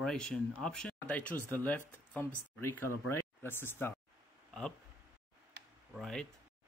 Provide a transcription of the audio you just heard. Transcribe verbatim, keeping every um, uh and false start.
Option, and I choose the left thumb, recalibrate. Let's start. Up, right.